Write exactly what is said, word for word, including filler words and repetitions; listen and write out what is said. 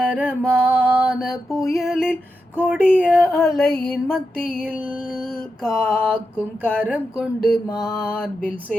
பயங்கரமான புயலில் கொடிய அலையின் மத்தியில் காக்கும் கரம் கொண்டு மார்பில்.